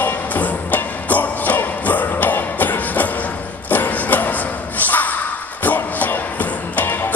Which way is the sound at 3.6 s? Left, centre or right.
Left.